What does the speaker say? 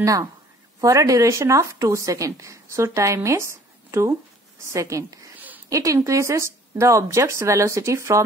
Now, for a duration of 2 seconds. So time is 2 seconds. It increases the object's velocity from